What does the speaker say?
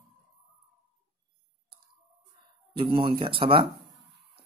যুগ্ম সংখ্যা চাবা।